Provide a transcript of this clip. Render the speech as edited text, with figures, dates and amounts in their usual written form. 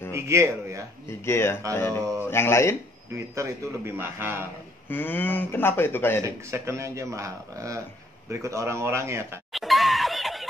IG lo ya. IG ya. Kalau yang lain? Twitter itu lebih mahal. Kenapa itu Kang Yadi? Secondnya aja mahal. Berikut orang-orangnya kan.